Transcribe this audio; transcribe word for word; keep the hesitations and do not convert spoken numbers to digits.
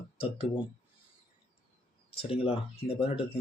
தத்துவம். சரிங்களா? இந்த பதினெட்டு.